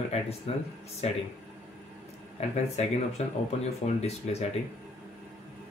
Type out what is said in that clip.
Additional setting. And friends, second option, open your phone display setting.